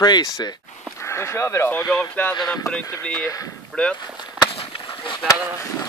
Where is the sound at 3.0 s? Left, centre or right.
Centre.